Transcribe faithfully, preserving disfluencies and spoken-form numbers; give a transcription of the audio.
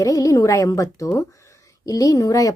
ಇಲ್ಲಿ ನೂರ ಎಂಬತ್ತು, ಇಲ್ಲಿ ನೂರ.